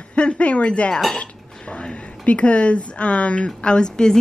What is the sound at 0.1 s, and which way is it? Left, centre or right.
Speech, left.